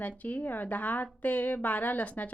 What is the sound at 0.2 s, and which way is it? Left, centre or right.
A woman's voice, left.